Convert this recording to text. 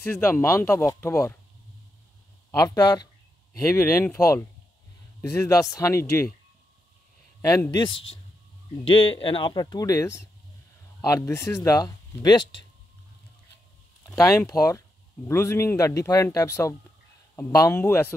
This is the month of October. After heavy rainfall, this is the sunny day, and this day and after 2 days are this is the best time for blossoming the different types of bamboo.